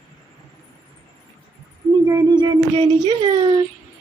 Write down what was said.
Ni joy, ni joy, ni joy, ni joy.